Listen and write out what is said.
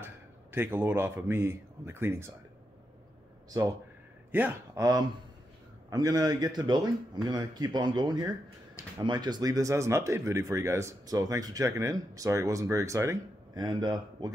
Take a load off of me on the cleaning side. So yeah, I'm gonna get to building. I'm gonna keep on going here. I might just leave this as an update video for you guys. So thanks for checking in. Sorry it wasn't very exciting, and we'll